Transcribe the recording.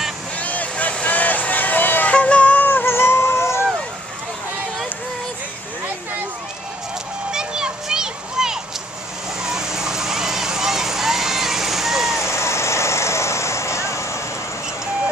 Hello, hello.